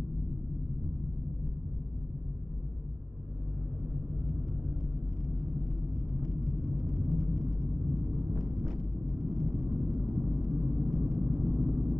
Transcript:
(no speech)